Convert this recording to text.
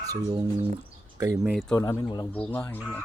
So yung kaimito namin walang bunga. Yan, oh.